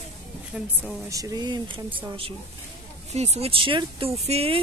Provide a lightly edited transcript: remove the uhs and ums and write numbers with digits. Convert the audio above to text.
25 25. في سويت شيرت وفي.